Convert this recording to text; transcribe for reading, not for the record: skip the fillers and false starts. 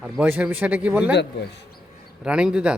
আর বয়সের বিষয়টা কি বললেন? দুই দাঁত বয়স। রানিং দুই দাঁত।